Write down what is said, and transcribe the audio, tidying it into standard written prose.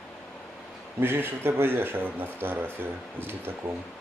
Між іншим, в тебе є ще одна фотографія з літаком.